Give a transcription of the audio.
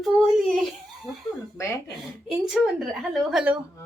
ಪೋಲಿ. ಇಂಚ ಬಂದ್ರೆ. Hello hello.